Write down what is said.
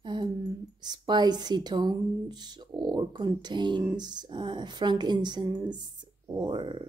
spicy tones or contains frankincense or